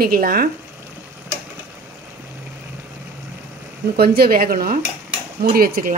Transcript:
பண்ணிக்கலாம். இன்னும் கொஞ்சம் வேகணும், மூடி வச்சுக்கலாம்.